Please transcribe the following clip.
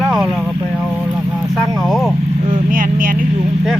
เราก็ไปเอา แล้วก็สั่งเอา เออ แม่น แม่นอยู่ยุง แต่